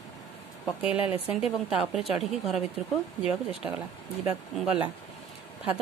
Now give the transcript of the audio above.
ପକେଇଲା ଲେସନ୍ଟି ଏବଂ ତା ଉପରେ ଚଢ଼ିକି ଘର ଭିତରକୁ ଯିବାକୁ ଚେଷ୍ଟା କଲା, ଯିବା ଗଲା। ଫାଦର।